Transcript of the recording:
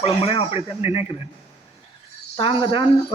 கொழும்புலையும் அப்படித்தான் நினைக்கிறேன். தாங்க தான்.